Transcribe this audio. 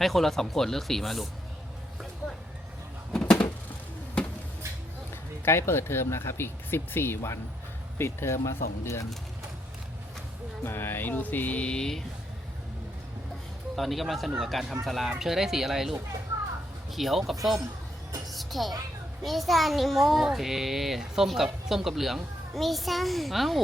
ให้คนละสองขวดเลือกสีมาลูก ใกล้เปิดเทอมนะครับ อีก 14 วัน ปิดเทอมมา 2 เดือน ไหนดูสิตอนนี้กำลังสนุกกับการทำสลาม เชอได้สีอะไรลูก เขียวกับส้ม โอเคมิซานิโม โอเค ส้มกับเหลือง มิซา เอ้า